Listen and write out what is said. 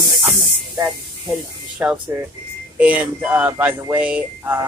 I'm back headed to the shelter. And by the way,